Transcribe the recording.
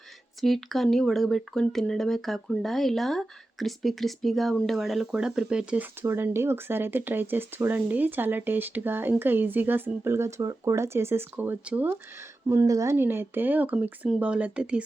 Sweet కార్న్ని ఉడకబెట్టుకొని తినడమే కాకుండా ఇలా క్రిస్పీ క్రిస్పీగా ఉండే వడలు కూడా ప్రిపేర్ చేసి చూడండి. ఒకసారి అయితే ట్రై చేసి చూడండి. చాలా టేస్ట్గా ఇంకా ఈజీగా సింపుల్గా కూడా చేసేసుకోవచ్చు. ముందుగా నేనైతే ఒక మిక్సింగ్ బౌల్ అయితే.